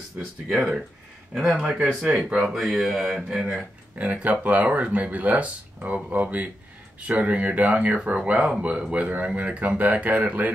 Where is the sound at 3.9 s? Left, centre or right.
Right.